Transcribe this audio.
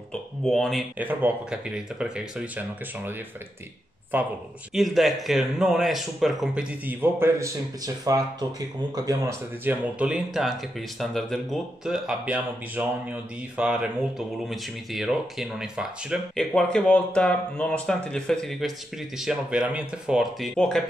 Buoni e fra poco capirete perché vi sto dicendo che sono degli effetti favolosi. Il deck non è super competitivo per il semplice fatto che comunque abbiamo una strategia molto lenta anche per gli standard del GOAT, abbiamo bisogno di fare molto volume cimitero, che non è facile, e qualche volta, nonostante gli effetti di questi spiriti siano veramente forti, può capitare.